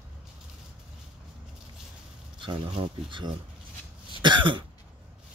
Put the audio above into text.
Trying to hump each other.